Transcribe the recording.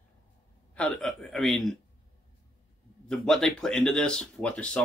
I mean, what they put into this, what they're selling.